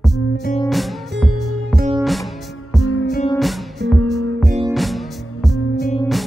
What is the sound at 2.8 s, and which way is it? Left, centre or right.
Music, left.